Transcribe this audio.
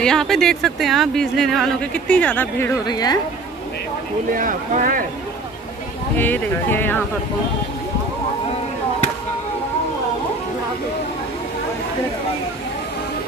यहाँ पे देख सकते हैं आप बीज लेने वालों की कितनी ज़्यादा भीड़ हो रही है। ये देखिए यहाँ पर को।